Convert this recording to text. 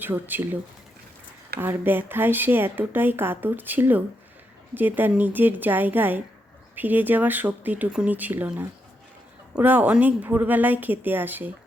ঝরছিল। আর ব্যথায় সে এতটাই কাতর ছিল যে তার নিজের জায়গায় ফিরে যাওয়ার শক্তিটুকুনি ছিল না। ওরা অনেক ভোরবেলায় খেতে আসে।